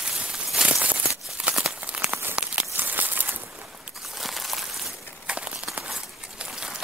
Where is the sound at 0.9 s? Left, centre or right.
Centre.